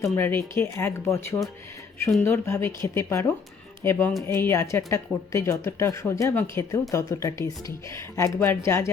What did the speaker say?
তোমরা রেখে এক বছর সুন্দরভাবে খেতে পারো এবং এই আচারটা করতে যতটা সোজা এবং খেতেও ততটা টেস্টি। একবার যা যা।